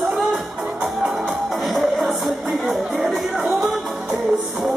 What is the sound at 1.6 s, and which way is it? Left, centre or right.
Music, centre.